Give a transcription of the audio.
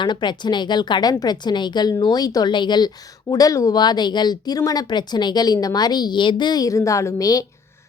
பிரச்சனைகள், கடன் பிரச்சனைகள், நோய் தொல்லைகள், உடல் உபாதைகள், திருமண பிரச்சனைகள், இந்த மாதிரி எது இருந்தாலுமே.